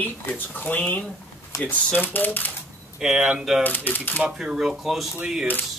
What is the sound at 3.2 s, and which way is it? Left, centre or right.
Speech, centre.